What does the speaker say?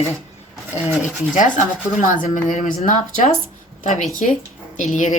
Ekleyeceğiz. Ama kuru malzemelerimizi ne yapacağız? Tabii ki eleyerek.